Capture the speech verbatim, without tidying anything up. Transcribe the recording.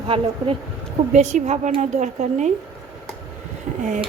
ভালো করে, খুব বেশি ভাপানোর দরকার নেই।